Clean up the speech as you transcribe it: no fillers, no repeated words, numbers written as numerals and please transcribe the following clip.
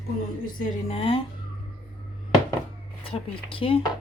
Bunun üzerine tabii ki.